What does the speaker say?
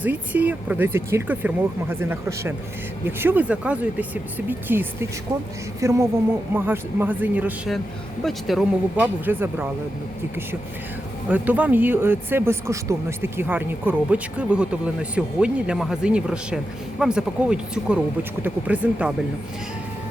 Позиції продаються тільки в фірмових магазинах Рошен. Якщо ви заказуєте собі тістечко в фірмовому магазині Рошен, бачите, ромову бабу вже забрали одну тільки що, то вам її це безкоштовно. Ось такі гарні коробочки виготовлено сьогодні для магазинів Рошен. Вам запаковують цю коробочку, таку презентабельну.